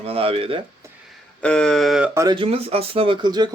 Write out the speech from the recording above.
Abiye de. Aracımız aslına bakılacak.